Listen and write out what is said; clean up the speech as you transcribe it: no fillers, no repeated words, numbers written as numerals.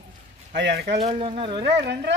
ఆ వెనకాల వాళ్ళు ఉన్నారు. రే రండి.